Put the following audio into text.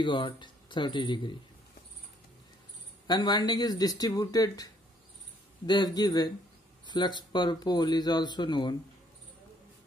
Got 30 degree. And winding is distributed, they have given flux per pole is also known.